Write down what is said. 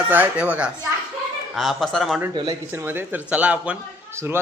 आहे ते बघा, हा पसारा मांडून ठेवलाय किचन मध्ये. तर चला आपण सुरुवात.